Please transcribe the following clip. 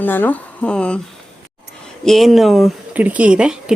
ನಾನು ಏನು ಕಿಟಕಿ ಇದೆ.